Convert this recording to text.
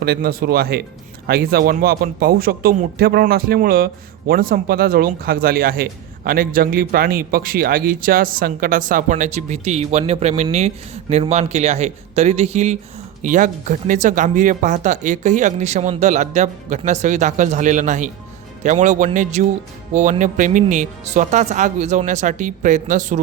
प्रयत्न सुरू आहे. आगीचा वणवा आपण पाहू शकतो, मोठ्या प्रमाणात असल्यामुळं वनसंपदा जळून खाक झाली आहे. अनेक जंगली प्राणी, पक्षी आगीच्या संकटात सापडण्याची भीती वन्यप्रेमींनी निर्माण केली आहे. तरी देखील या घटनेचं गांभीर्य पाहता एकही अग्निशमन दल अद्याप घटनास्थळी दाखल झालेलं नाही. त्यामुळे वन्यजीव व वन्यप्रेमींनी स्वतःच आग विझवण्यासाठी प्रयत्न सुरू.